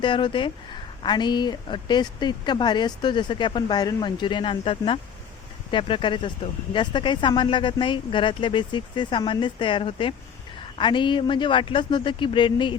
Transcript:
तयार होते आणि टेस्ट इतका भारी असतो, जसं की आपण बाहेरून मंचुरियन आणतात ना, त्या प्रकारेच असतो. जास्त काही सामान लागत नाही, घरातल्या बेसिकचे सामाननेच तयार होते. आणि म्हणजे वाटलंच नव्हतं की ब्रेडने.